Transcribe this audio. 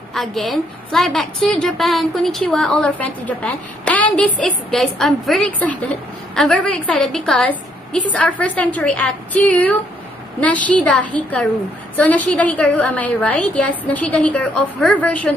Again, fly back to Japan. Konnichiwa, all our friends in Japan. And this is, guys, I'm very excited. I'm very, very excited because this is our first time to react to Nashida Hikaru. So Nashida Hikaru, am I right? Yes, Nashida Hikaru of her version.